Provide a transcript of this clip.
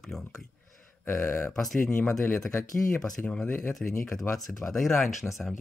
Пленкой. Последние модели это какие? Последняя модель это линейка 22. Да и раньше, на самом деле.